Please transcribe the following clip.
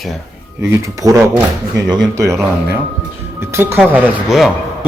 이렇게 여기 좀 보라고 이렇게 여기는 또 열어놨네요. Two car garage고요.